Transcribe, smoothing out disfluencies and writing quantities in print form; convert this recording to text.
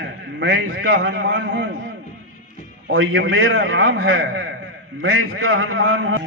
मैं इसका हनुमान हूँ और ये मेरा राम है, मैं इसका हनुमान हूँ।